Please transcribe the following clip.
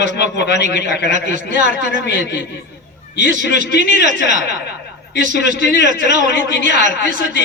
फोटाने घे टाकणार, तीसनी आरती न मिळते. ही सृष्टीनी रचना, ही सृष्टीनी रचना होणी तिनी आरती सती.